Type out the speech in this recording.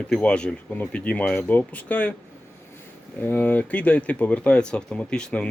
Важіль, воно підіймає або опускає. Кидаєте, повертається автоматично.